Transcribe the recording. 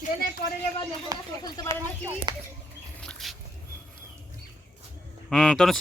পরের এবার দেখা যাক ও ফেলতে পারে নাকি। হুম, তনু।